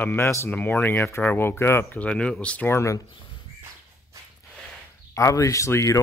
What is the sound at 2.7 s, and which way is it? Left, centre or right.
Speech, left.